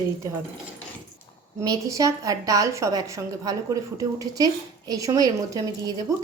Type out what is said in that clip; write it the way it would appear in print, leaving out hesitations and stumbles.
দিতে হবে। মেথি শাক আর ডাল সব একসঙ্গে ভালো করে ফুটে উঠেছে। এই সময় এর মধ্যে আমি দিয়ে দেবো।